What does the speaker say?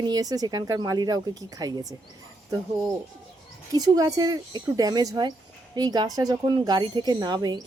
নিয়ে এসে সেখানকার মালিরা ওকে কি খাইয়েছে। তো কিছু গাছের একটু ড্যামেজ হয়। এই গাছটা যখন গাড়ি থেকে নামে,